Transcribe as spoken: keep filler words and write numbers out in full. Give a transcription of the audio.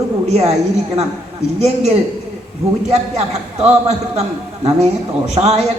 കൂടിയായിരിക്കണം. ഇല്ലെങ്കിൽ ഭൂര്യപ്യഭക്തോപഹൃതം നമേ തോഷായ.